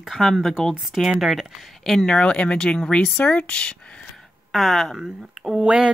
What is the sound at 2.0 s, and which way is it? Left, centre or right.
Speech, centre.